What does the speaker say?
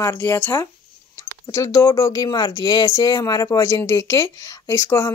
मार दिया था, मतलब दो डॉगी मार दिए ऐसे हमारा पॉइजन दे के। इसको हम।